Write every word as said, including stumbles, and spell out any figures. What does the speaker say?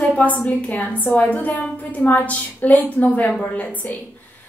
I possibly can. So I do them pretty much late November, let's say.